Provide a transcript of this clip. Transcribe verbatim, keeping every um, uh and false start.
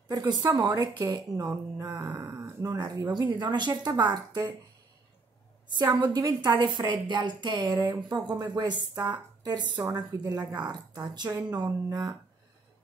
Per questo amore che non, non arriva. Quindi da una certa parte siamo diventate fredde altere, un po' come questa persona qui della carta, cioè non,